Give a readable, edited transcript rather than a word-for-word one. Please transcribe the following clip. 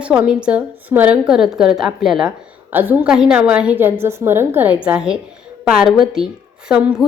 स्वामींचं स्मरण करत करत आपल्याला अजून काही नावं आहे ज्यांचं स्मरण करायचं आहे. पार्वती, शंभू.